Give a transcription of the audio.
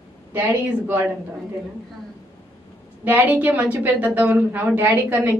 Daddy is God అంటావు, అంతేనా? డాడీకే మంచి పేరు తెద్దాం అనుకుంటున్నావు, డాడీ కన్నా.